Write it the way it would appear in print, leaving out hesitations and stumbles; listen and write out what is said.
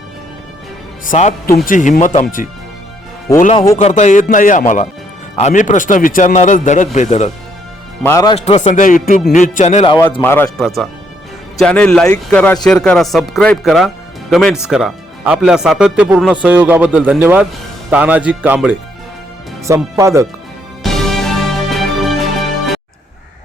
साथ तुमची, हिंमत आमची. होला हो करता येत नाही आम्हाला. आम्ही प्रश्न विचारणारच धडक बेधडक. महाराष्ट्र संध्या YouTube news channel, आवाज महाराष्ट्राचा. चॅनेल लाईक करा, शेअर करा, सबस्क्राईब करा, कमेंट्स करा. आपल्या सातत्यपूर्ण सहयोगाबद्दल धन्यवाद. तानाजी कांबळे, संपादक.